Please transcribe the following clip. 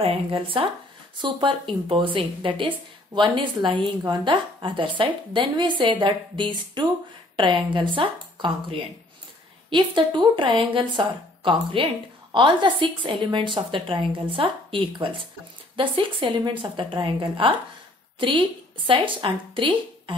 Triangles are superimposing, that is, one is lying on the other side, then we say that these two triangles are congruent. If the two triangles are congruent, all the six elements of the triangles are equals. The six elements of the triangle are 3 sides and 3